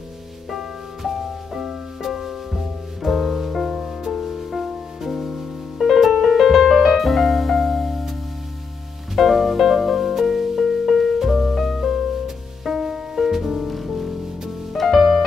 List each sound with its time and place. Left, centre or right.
0.5 s music: centre
3.7 s music: right
4.1 s music: centre
9.1 s music: centre
12.6 s music: centre
15.0 s music: centre